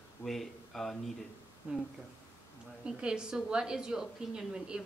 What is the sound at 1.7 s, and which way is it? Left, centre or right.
Speech, centre.